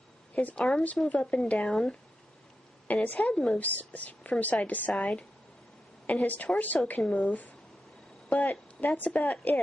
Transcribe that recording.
His arms move up and down, and his head moves from side to side, and his torso can move, but that's about it.